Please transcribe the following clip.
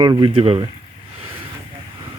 বৃদ্ধি পাবে।